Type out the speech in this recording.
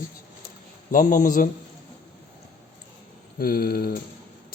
Lambamızın